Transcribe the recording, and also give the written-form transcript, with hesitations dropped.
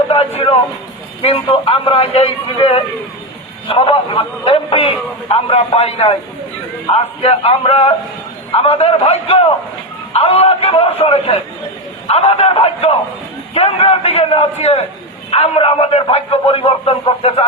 ছিল, কিন্তু আমরা এই সিটে এমপি আমরা পাই নাই। আজকে আমরা আমাদের ভাগ্য আল্লাহকে ভরসা রেখে, আমাদের ভাগ্য কেন্দ্রের দিকে না চেয়ে আমরা আমাদের ভাগ্য পরিবর্তন করতে চাই।